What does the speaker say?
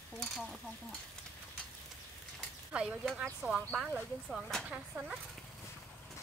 ពូហងហងចឹង ត្រីរបស់យើងអាចស្រង់បានឥឡូវយើងស្រង់ដាក់ថាសសិនណា។